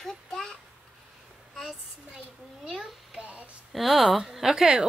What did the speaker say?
Put that as my new bed. Oh, okay.